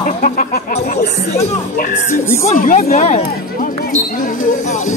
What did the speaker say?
Li konn jwe byen.